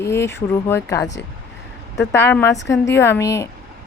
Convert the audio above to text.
শুরু হয় কাজে। তো তার মাঝখান দিয়েও আমি।